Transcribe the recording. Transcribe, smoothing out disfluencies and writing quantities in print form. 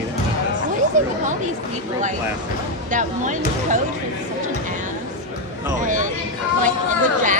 What is it with all these people? Like, that one coach was such an ass. Oh, yeah. Like, with Jack.